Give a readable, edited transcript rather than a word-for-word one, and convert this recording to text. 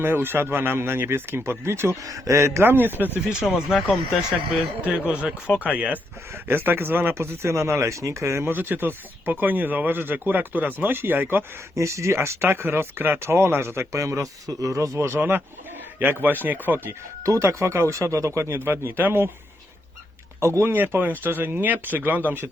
Usiadła nam na niebieskim podbiciu. Dla mnie specyficzną oznaką też jakby tego, że kwoka jest tak zwana pozycja na naleśnik. Możecie to spokojnie zauważyć, że kura, która znosi jajko, nie siedzi aż tak rozkraczona, że tak powiem, rozłożona, jak właśnie kwoki. Tu ta kwoka usiadła dokładnie 2 dni temu. Ogólnie powiem szczerze, nie przyglądam się.